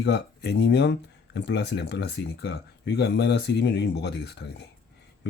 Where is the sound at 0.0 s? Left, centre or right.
Left.